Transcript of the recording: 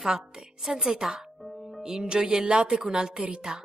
Fatte, senza età, ingioiellate con alterità.